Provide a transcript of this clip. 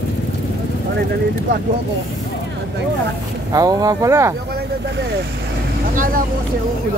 Pare, naninibago ako. Oo nga pala. Ayoko lang dadali. Akala ko kasi uulan.